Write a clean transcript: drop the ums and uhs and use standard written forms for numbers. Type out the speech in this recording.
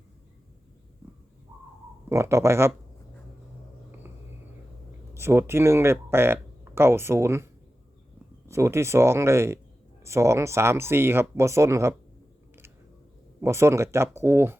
งวดต่อไปครับ สูตรที่หนึ่งได้890สูตรที่สองได้234ครับบ่ส้นครับ บ่ส้นกับจับคู่